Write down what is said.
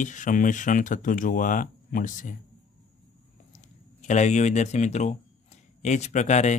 સંમિશ્રણ થતું જોવા મળશે. ખ્યાલ આવી ગયો, વિદ્યાર્થી મિત્રો? એ જ પ્રકારે.